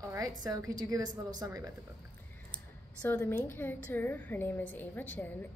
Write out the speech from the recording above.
All right, so could you give us a little summary about the book? So the main character, her name is Ava Chin,